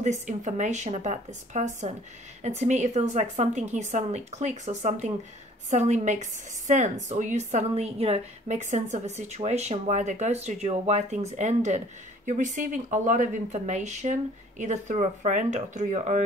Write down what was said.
This information about this person. And to me, it feels like something here suddenly clicks, or something suddenly makes sense, or you suddenly make sense of a situation, why they ghosted you or why things ended. You're receiving a lot of information, either through a friend or through your